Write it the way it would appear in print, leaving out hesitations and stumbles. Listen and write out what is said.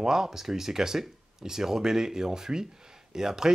Noir, parce qu'il s'est cassé, il s'est rebellé et enfui. Et après,